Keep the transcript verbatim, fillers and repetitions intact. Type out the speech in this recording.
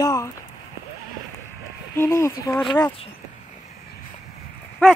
Dog. He needs to go to the restroom.